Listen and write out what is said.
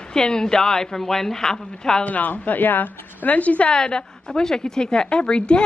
Didn't die from one half of a Tylenol, but yeah. And then she said, I wish I could take that every day.